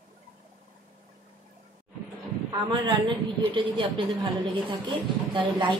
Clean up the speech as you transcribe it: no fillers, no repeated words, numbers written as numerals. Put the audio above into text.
আমার রান্নার ভিডিওটা যদি আপনাদের ভালো লেগে থাকে তাহলে লাইক।